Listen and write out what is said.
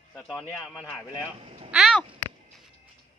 แต่ตอนเนี้ยมันหายไปแล้ว อ้าว